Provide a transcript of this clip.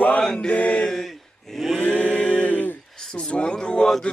Wande. Si ubundi.